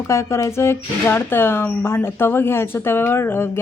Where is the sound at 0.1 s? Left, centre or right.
Left.